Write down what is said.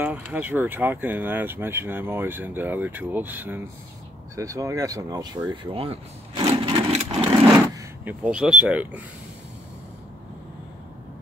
As we were talking, and I was mentioning I'm always into other tools, and he says, well, I got something else for you if you want. He pulls this out.